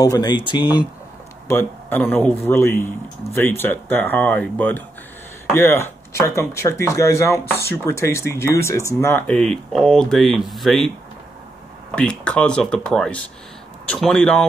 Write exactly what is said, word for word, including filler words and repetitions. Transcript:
And eighteen, but I don't know who really vapes at that high. But yeah, check them, check these guys out. Super tasty juice. It's not a all-day vape because of the price. twenty dollars.